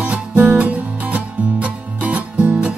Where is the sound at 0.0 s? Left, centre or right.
Right.